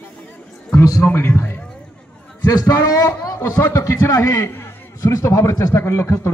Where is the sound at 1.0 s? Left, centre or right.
Left.